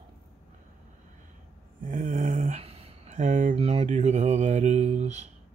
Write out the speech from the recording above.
Yeah, I have no idea who the hell that is.